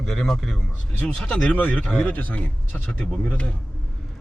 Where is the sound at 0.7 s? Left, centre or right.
Left.